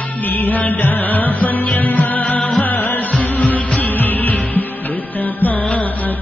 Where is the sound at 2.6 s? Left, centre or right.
Left.